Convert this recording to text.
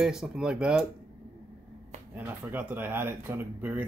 Something like that. And I forgot that I had it kind of buried